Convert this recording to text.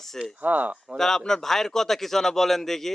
হ্যাঁ। তাহলে আপনার ভাইয়ের কথা কিছু না বলেন দেখি।